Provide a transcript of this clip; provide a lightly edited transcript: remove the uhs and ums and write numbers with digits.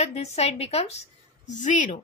This side becomes 0.